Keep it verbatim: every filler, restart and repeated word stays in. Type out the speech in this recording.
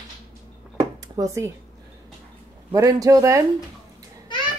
We'll see. But until then,